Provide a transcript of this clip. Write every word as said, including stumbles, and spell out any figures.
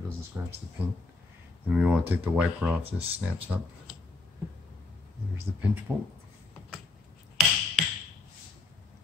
Doesn't scratch the paint. And we want to take the wiper off, this snaps up. There's the pinch bolt.